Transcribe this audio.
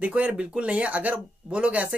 देखो यार बिल्कुल नहीं है। अगर वो लोग ऐसे